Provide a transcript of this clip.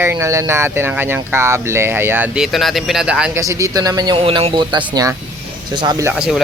Na lang natin ang kanyang kable. Ayan, dito natin pinadaan kasi dito naman yung unang butas niya. So sa kabila kasi wala.